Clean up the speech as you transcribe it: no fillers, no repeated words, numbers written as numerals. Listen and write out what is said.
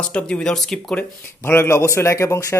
Last অব্দি without skip করে। ভালো লাগলে অবশ্যই লাইক এবং শেয়ার।